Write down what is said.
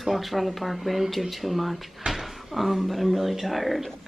Walked around the park. We didn't do too much, but I'm really tired.